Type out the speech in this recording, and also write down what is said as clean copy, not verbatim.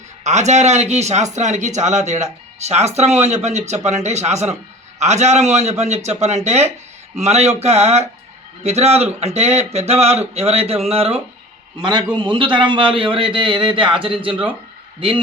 ఆచారానికి శాస్త్రానికి చాలా తేడా. శాస్త్రము అని చెప్పానంటే శాసనం, ఆచారము అని చెప్పానంటే మన యొక్క పితరాదులు అంటే పెద్దవారు ఎవరైతే ఉన్నారో, మనకు ముందు తరం వాళ్ళు ఎవరైతే ఏదైతే ఆచరించినరో దీన్ని.